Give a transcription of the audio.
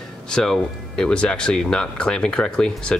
So it was actually not clamping correctly. So